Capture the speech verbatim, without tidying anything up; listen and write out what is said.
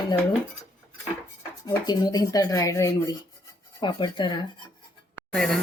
ಅವಳು. ಅವ್ರು ತಿನ್ನೋದು ಇಂಥ ಡ್ರೈ ಡ್ರೈ ನೋಡಿ, ಪಾಪಡ್ ಥರ. ಇದ್ದಾನೆ.